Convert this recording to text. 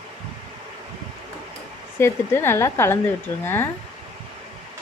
சேர்த்துட்டு நல்லா கலந்து விட்டுருங்க.